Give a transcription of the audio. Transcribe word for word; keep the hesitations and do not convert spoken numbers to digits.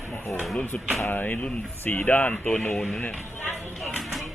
โอ้โห รุ่นสุดท้ายรุ่นสีด้านตัวนูนนะเนี่ย